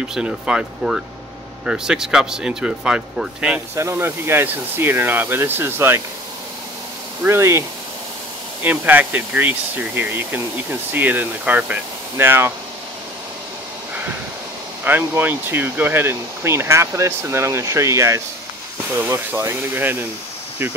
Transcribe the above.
Into a 5 quart, or 6 cups into a 5 quart tank. So I don't know if you guys can see it or not, but this is like really impacted grease through here. You can see it in the carpet. Now I'm going to go ahead and clean half of this, and then I'm going to show you guys what it looks like. I'm going to go ahead and do a